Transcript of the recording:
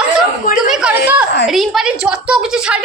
তুমি করো তো, রিম্পাদি যত কিছু ছাড়বে।